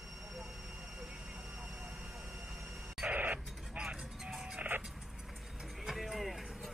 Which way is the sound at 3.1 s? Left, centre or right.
Right.